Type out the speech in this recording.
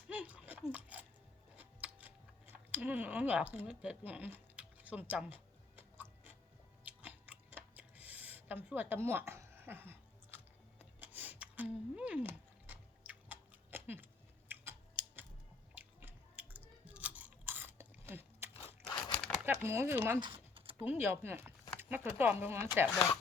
มันอยากกินเผ็ดๆ ส้มตำ ตำซั่วตำมั่ว แคบหมูซื้อมาถุงเดียวพี่น้อง มาทดลองเบิ่งมันแซ่บบ่